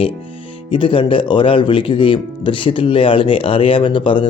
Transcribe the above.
ഇത് കണ്ട് ഒരാൾ വിളിക്കുകയും ദൃശ്യത്തിലുള്ളയാളിനെ അറിയാമെന്ന് പറഞ്ഞു.